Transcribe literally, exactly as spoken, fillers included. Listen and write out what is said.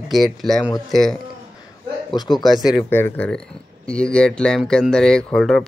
Gate lamp होते हैं उसको कैसे रिपेयर करें। ये गेट लैम्प के अंदर एक होल्डर।